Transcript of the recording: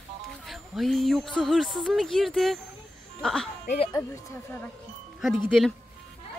Ay yoksa hırsız mı girdi? Aa, Böyle öbür tarafa bakayım. Hadi gidelim.